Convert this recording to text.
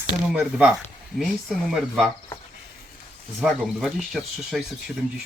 Numer 2. Miejsce numer 2 z wagą 23 670.